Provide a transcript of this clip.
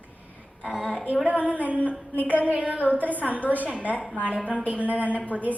ഇവിടെ വന്ന് നിൽക്കാൻ കഴിയുന്നതിൽ ഒത്തിരി സന്തോഷമുണ്ട്. മാളികപ്പുറം ടീമിന് തന്നെ പുതിയ.